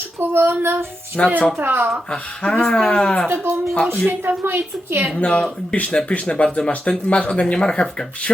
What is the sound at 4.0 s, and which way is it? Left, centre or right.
Speech, right.